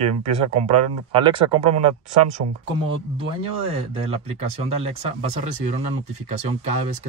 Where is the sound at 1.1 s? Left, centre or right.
Centre.